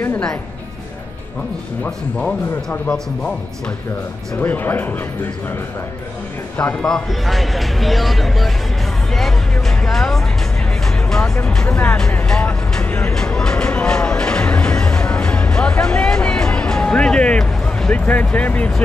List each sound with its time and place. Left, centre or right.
4.4 s speech: left
6.6 s speech: centre
11.1 s music: centre
11.4 s speech: centre
11.7 s speech: centre
12.1 s vehicle: centre